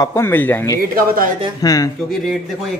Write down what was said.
आपको मिल जाएंगे। रेट का बताए थे क्योंकि रेट देखो।